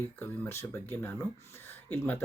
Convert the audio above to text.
ವಿಮರ್ಶೆ ಬಗ್ಗೆ ನಾನು ಇಲ್ಲಿ.